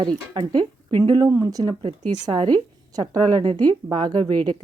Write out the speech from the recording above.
అంటే పిండిలో ముంచిన ప్రతిసారి చట్రాలు అనేది బాగా వేడెక్కి.